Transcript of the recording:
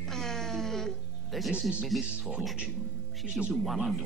This is Miss Fortune. She's a wonderful.